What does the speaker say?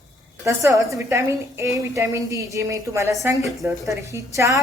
तसंच vitamin A, vitamin D जे मी तुम्हाला सांगितलं, तर ही चार.